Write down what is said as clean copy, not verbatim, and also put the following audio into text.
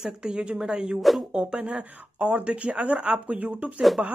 सकते हैं ये जो मेरा YouTube open है। और देखिए अगर आपको YouTube से बाहर।